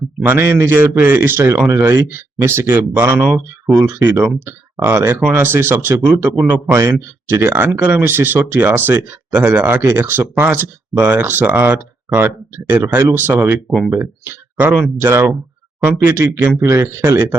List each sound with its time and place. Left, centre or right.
0.2 s speech: right
13.7 s speech: centre
13.9 s speech: right